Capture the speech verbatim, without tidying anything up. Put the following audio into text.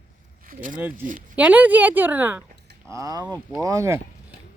Energy. Energy ஏற்றி விட்றேனா? ஆமாம், போங்க.